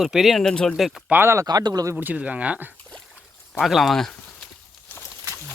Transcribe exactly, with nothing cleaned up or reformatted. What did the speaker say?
ஒரு பெரிய நண்டுன்னு சொல்லிட்டு பாதாள காட்டுக்குள்ளே போய் பிடிச்சிட்டு இருக்காங்க. பார்க்கலாம் வாங்க.